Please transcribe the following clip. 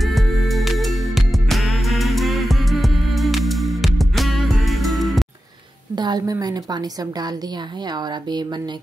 दाल में मैंने पानी सब डाल दिया है और अभी बनने।